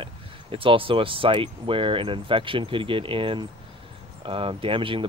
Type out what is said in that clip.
It's also a site where an infection could get in, damaging the